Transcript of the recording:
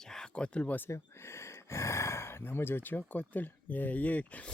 자, 꽃들 보세요. 아, 너무 좋죠, 꽃들. 예, 예.